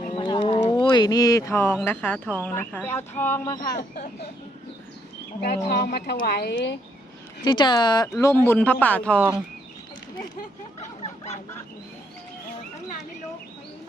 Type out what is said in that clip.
โอ้ยนี่ทองนะคะ ทองนะคะ ไปเอาทองมาค่ะ ไปเอาทองมาถวาย ที่จะร่วมบุญพระป่าทอง ตั้งนานไม่รู้